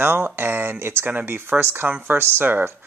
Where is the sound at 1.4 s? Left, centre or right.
Right.